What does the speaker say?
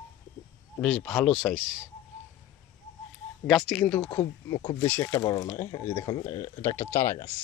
বেশ ভালো সাইজ। গাছটি কিন্তু খুব খুব বেশি একটা বড় নয়। এই দেখুন, এটা একটা চারা গাছ।